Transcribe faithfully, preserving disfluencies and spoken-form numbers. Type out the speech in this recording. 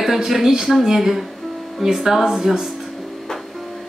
Этом черничном небе не стало звезд.